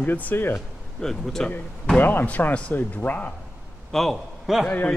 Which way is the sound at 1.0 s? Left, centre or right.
Centre.